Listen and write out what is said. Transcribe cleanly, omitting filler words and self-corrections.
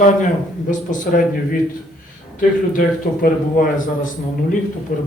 Питання безпосередньо від тих людей, хто перебуває зараз на нулі, хто перебуває.